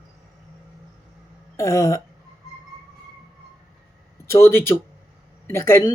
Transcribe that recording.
ചോദിച്ചു, നിനക്ക്.